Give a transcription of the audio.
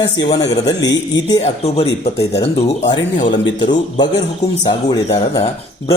ಸೇವಾನಗರದಲ್ಲಿ ಇದೇ ಅಕ್ಟೋಬರ್ 25ರಂದು ಅರಣ್ಯ ಅವಲಂಬಿತರು ಬಗರ್ ಹುಕುಂ ಸಾಗುವಳಿದಾರರ.